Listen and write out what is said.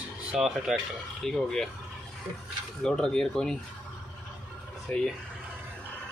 साफ है ट्रैक्टर, ठीक हो गया। लोडर गियर कोई नहीं, सही है।